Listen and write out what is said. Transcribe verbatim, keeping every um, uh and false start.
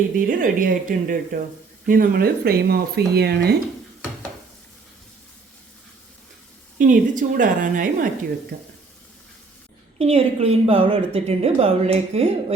രീതിയിൽ റെഡി ആയിട്ടുണ്ട് കേട്ടോ. ഇനി നമ്മൾ ഫ്ലെയിം ഓഫ് ചെയ്യുകയാണ്. ഇനി ഇത് ചൂടാറാനായി മാറ്റി വെക്കാം. ഇനി ഒരു ക്ലീൻ ബൗൾ എടുത്തിട്ടുണ്ട്. ബൗളിലേക്ക്.